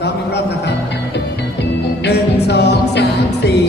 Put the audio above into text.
ซ้อมอีกรอบนะครับ 1 2 3 4